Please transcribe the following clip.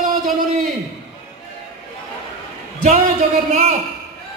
Janani, Jay Jagannath.